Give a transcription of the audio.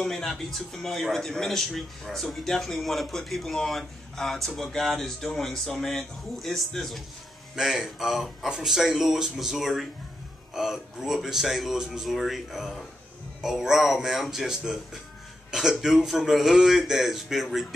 May not be too familiar with your ministry, so we definitely want to put people on to what God is doing. So, man, who is Thi'sl? Man, I'm from St. Louis, Missouri. Grew up in St. Louis, Missouri. Overall, man, I'm just a dude from the hood that's been